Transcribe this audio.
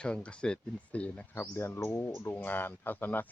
เชิงเกษตรอินทรีย์นะครับ เรียนรู้ดูงานทัศน